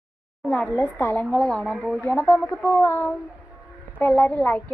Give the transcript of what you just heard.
നാട്ടിലെ സ്ഥലങ്ങൾ കാണാൻ പോവുകയാണ്. അപ്പോൾ നമുക്ക് പോവാം. അപ്പോൾ എല്ലാവരും ലൈക്ക്.